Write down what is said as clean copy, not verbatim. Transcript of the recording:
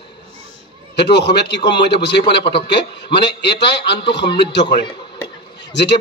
সেইটো অসমীয়াত কি ক'ম মই এতিয়া বুজিয়ে পোৱা নাই পটককৈ। মানে এটাই আনটোক সমৃদ্ধ কৰে। যেতিয়া।